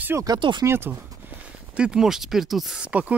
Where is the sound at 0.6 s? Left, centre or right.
Right.